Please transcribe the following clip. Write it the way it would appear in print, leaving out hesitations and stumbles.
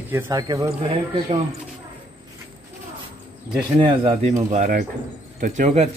ये साकिब और ज़ुहैब के काम। जश्न आज़ादी मुबारक। तो चौका।